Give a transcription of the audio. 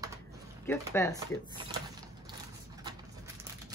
Gift baskets.